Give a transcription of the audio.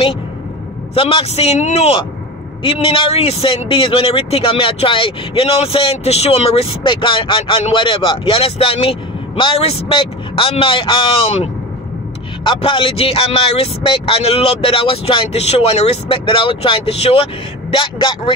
Me? So Maxine, no. Even in a recent days when everything I may try, you know what I'm saying, to show me respect and whatever. You understand me? My respect and my apology and my respect and the love that I was trying to show and the respect that I was trying to show, that got